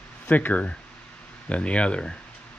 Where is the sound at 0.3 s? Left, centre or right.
Left.